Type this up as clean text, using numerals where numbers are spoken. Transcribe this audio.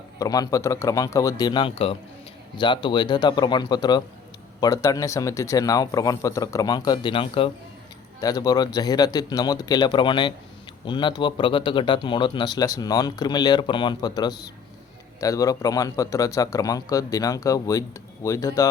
प्रमाणपत्र क्रमांक व दिनांक, जात वैधता प्रमाणपत्र, पडताळणी समितीचे नाव, प्रमाणपत्र क्रमांक, दिनांक. त्याचबरोबर जाहिरातीत नमूद केल्याप्रमाणे उन्नत व प्रगत गटात मोडत नसल्यास non creamy layer प्रमाणपत्र, त्याचबरोबर प्रमाणपत्राचा क्रमांक, दिनांक, वैधता.